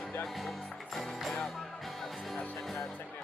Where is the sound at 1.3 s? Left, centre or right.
Centre.